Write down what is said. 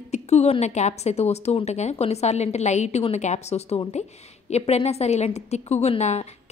తిక్కుగా ఉన్న క్యాప్స్ అయితే వస్తూ ఉంటాయి, కానీ కొన్నిసార్లు అంటే లైట్గా ఉన్న క్యాప్స్ వస్తూ ఉంటాయి. ఎప్పుడైనా సరే ఇలాంటి తిక్కుగా ఉన్న